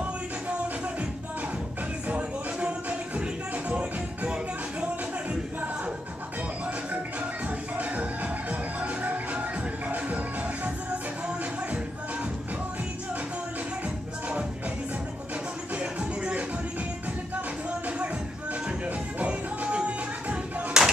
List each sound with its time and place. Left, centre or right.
2.0 s music: right
7.7 s music: right
15.8 s music: centre
17.8 s music: right
20.7 s a sound: centre